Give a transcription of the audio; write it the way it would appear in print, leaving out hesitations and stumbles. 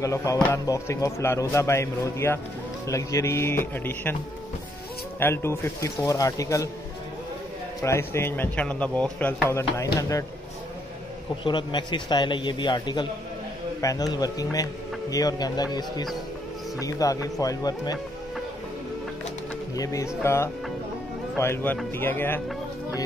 Of our unboxing of La Rosa by Imrozia Luxury Edition L254 article, price range mentioned on the box 12,900। खूबसूरत maxi style है ये भी article, panels working में ये और गेंदा की इसकी स्लीव्स आ गई फॉइल वर्क में, ये भी इसका फॉइल वर्क दिया गया है। ये।